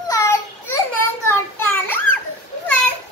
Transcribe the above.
First నేను కొట్టాను.